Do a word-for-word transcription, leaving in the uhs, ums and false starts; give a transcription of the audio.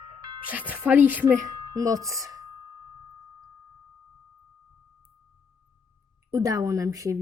Przetrwaliśmy noc. Udało nam się.